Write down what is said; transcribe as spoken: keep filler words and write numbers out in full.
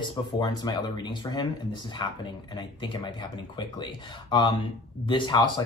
Before in some of my other readings for him, and this is happening, and I think it might be happening quickly. Um, this house, like